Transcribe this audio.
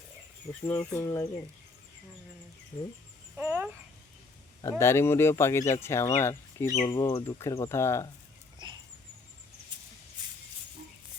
উষ্ণ উষ্ণ লাগে। হুম? আর দাড়ি মুড়িও পাকি যাচ্ছে আমার, কি বলবো দুঃখের কথা।